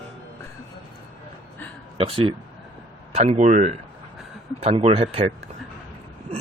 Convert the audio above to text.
역시 단골 혜택.